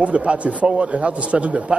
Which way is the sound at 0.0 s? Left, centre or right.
Right.